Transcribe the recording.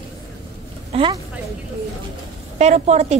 Ha? Pero 40.